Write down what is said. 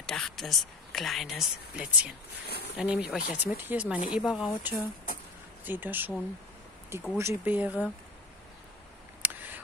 Gedachtes kleines Plätzchen. Da nehme ich euch jetzt mit. Hier ist meine Eberraute. Seht ihr schon? Die Goji-Beere.